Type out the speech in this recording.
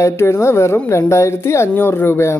Rate വരുന്നത് വെറും 2500 രൂപയാണ്.